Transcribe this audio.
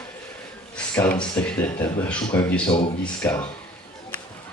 Skan z technetem szuka, gdzie są ogniska.